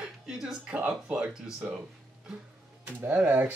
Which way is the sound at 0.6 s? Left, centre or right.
Right.